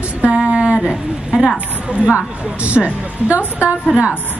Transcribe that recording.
Cztery. Raz, dwa, trzy. Dostaw raz.